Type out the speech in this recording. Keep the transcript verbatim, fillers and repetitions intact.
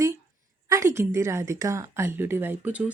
అడిగింది రాధిక అల్లుడి వైపు చూస్తూ.